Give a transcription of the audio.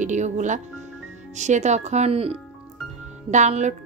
ভিডিওগুলা সে তখন ডাউনলোড।